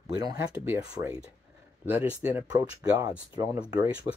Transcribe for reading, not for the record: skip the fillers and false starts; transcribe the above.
We don't have to be afraid. Let us then approach God's throne of grace with